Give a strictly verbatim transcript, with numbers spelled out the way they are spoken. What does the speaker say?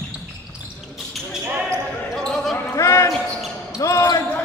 Ten, nine.